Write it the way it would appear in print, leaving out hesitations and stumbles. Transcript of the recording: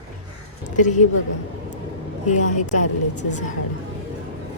तर हे बघा, हे आहे कारल्याचं झाड.